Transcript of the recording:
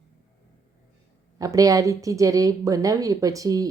આપણે આ રીતથી જ્યારે બનાવીએ પછી.